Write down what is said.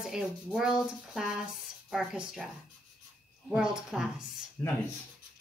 A world-class orchestra. World class. Nice.